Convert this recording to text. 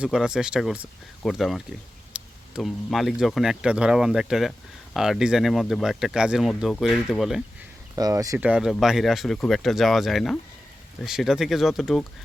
করার চেষ্টা করতাম আর কি। তো মালিক যখন একটা ধরাবান্ধা একটা ডিজাইনের মধ্যে বা একটা কাজের মধ্যেও করে দিতে বলে, সেটার বাহিরে আসলে খুব একটা যাওয়া যায় না। সেটা থেকে যতটুক।